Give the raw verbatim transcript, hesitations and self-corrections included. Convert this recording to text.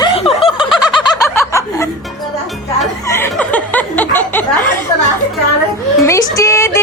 মিষ্টি।